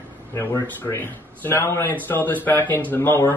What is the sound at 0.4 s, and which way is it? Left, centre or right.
Speech, left.